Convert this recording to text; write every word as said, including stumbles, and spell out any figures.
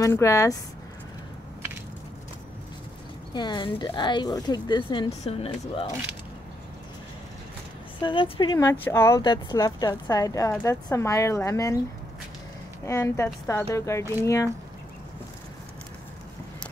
Lemongrass, and I will take this in soon as well. So that's pretty much all that's left outside. Uh, that's a Meyer lemon, and that's the other gardenia.